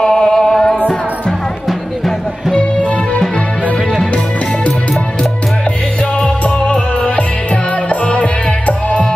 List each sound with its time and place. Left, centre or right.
0.0 s music: centre
6.1 s music: left